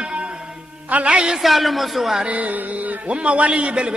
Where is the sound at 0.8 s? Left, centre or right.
Right.